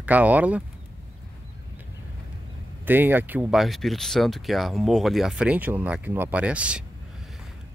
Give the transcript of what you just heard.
Cá a orla. Tem aqui o bairro Espírito Santo, que é o morro ali à frente, aqui não aparece.